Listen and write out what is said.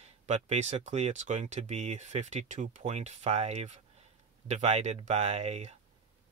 But basically it's going to be 52.5 divided by